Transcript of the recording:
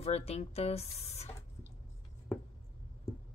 Overthink this.